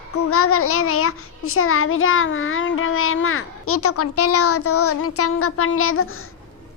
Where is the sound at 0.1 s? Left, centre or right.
Left.